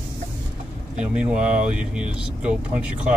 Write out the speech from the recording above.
You know, meanwhile, you can just go punch your clock.